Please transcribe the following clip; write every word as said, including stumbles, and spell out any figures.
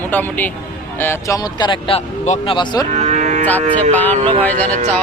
মোটামুটি আহ, চমৎকার একটা বকনা বাছুর, চাচ্ছে বাহান্ন, ভাইজানের চাওয়া।